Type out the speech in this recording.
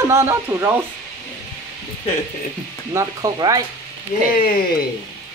No, not to roast. Not cook, right? Yeah.